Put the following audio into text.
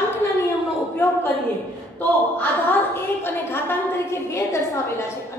ઘાતાંકના નિયમનો ઉપયોગ કરીએ તો આધાર 1 અને ઘાતાંક તરીકે 2 દર્શાવેલા છે.